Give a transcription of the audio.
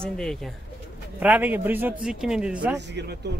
Benzinda ekan. Пробег i 132 000 dedingiz a? 124.